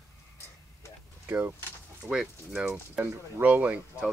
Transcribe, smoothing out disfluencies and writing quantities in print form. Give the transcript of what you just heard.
Go. Wait, no. And rolling. Tell.